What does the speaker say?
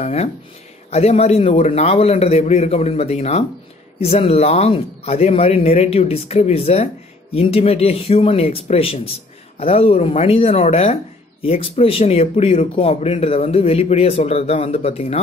அதே மாதிரி இந்த ஒரு நாவல்ன்றது எப்படி இருக்கும் அப்படின்னு பார்த்தீங்கன்னா, is an long, அதே மாதிரி narrative describe is a intimate a human expressions. அதாவது ஒரு மனிதனோட எக்ஸ்பிரஷன் எப்படி இருக்கும் அப்படின்றத வந்து வெளிப்படையாக சொல்கிறது தான் வந்து பார்த்தீங்கன்னா.